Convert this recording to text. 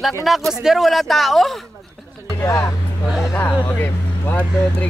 Naknakos der, wala tao. Wala na. Okay. 1, 2, 3.